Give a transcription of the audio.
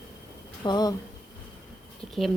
พอ จะเค็ม